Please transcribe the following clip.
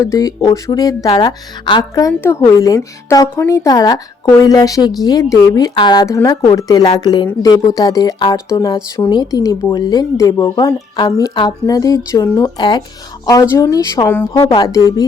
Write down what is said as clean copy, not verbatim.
দুই অসুরের দ্বারা আক্রান্ত হইলেন, তখনই তারা কৈলাসে গিয়ে দেবীর আরাধনা করতে লাগলেন। দেবতাদের আর্তনাদ শুনে তিনি বললেন, দেবগণ, আমি আপনাদের জন্য এক অযোনি সম্ভবা দেবীর